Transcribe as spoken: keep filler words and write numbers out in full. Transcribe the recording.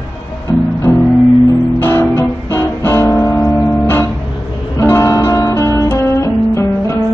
(no speech)